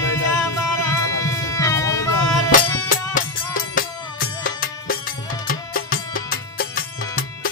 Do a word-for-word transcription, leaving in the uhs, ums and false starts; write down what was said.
আমার আমি তোমার।